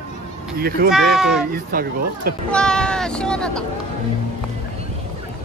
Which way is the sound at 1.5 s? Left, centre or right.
Right.